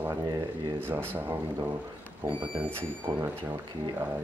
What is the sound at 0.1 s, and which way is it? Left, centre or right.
Speech, right.